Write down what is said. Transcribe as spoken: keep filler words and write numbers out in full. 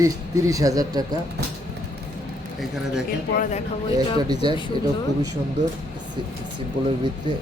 তিরিশ হাজার টাকা। এখানে দেখেন এরপরে দেখাবো একটা ডিজাইন, এটাও খুবই সুন্দর, সিম্পলের ভিতরে।